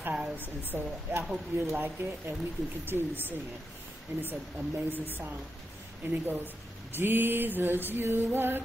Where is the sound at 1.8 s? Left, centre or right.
Right.